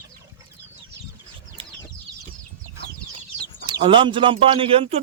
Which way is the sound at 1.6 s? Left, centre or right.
Right.